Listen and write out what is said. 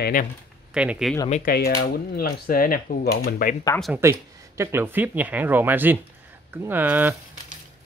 Này anh em, cây này kiểu như là mấy cây quýnh lăng xê nè, thu gọn mình 78 cm, chất liệu phíp nha, hãng Romarin, cứng.